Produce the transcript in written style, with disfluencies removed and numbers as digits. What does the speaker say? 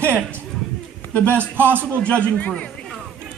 Picked the best possible judging crew.